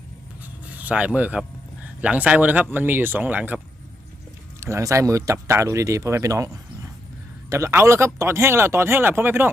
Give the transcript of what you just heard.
ซ้ายมือครับ หลังซ้ายมือนะครับ มันมีอยู่สองหลังครับ หลังซ้ายมือจับตาดูดีๆพ่อแม่พี่น้อง จับเอาแล้วครับตอดแห้งแล้วตอดแห้งแล้วพ่อแม่พี่น้อง